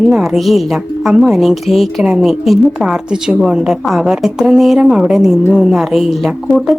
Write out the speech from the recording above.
എന്നറിയില്ല. അമ്മ അനുഗ്രഹിക്കണമേ എന്ന് പ്രാർത്ഥിച്ചുകൊണ്ട് അവർ എത്ര നേരം അവിടെ നിന്നു എന്നറിയില്ല. കൂട്ടത്തിൽ.